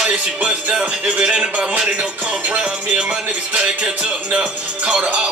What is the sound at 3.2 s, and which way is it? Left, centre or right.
Music, right.